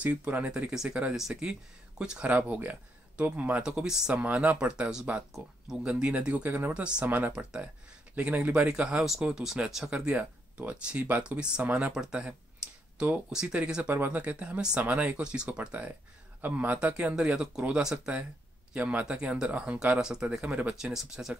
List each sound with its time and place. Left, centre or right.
0.0 s speech: centre
4.2 s speech: centre
7.1 s speech: right; by 21.4 s centre